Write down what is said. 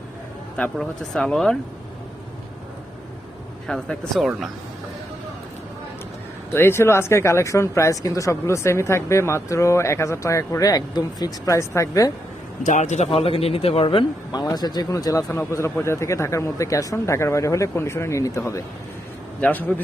তারপর হচ্ছে সালোয়ার, সাথে থাকতেছে ওড়না। তো এই ছিল আজকের কালেকশন। প্রাইস কিন্তু সবগুলো সেমই থাকবে, মাত্র 1000 টাকা করে, একদম ফিক্সড প্রাইস থাকবে। যার যেটা ভালো লাগে নিয়ে নিতে পারবেন। বাংলাদেশের যে কোনো জেলা, থানা, উপজেলা পর্যায় থেকে। ঢাকার মধ্যে ক্যাশ অন, ঢাকার বাইরে হলে কন্ডিশনে নিয়ে নিতে হবে। যারা সবাই।